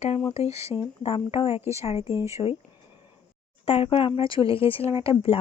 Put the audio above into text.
মতোই সেম, দামটাও একই 350ই। তারপর আমরা চলে গেছিলাম একটা।